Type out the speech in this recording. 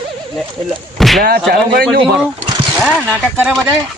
એટલે આ ચાલુ કરીને ઊભા રહો. હા, નાટક કરે બધા.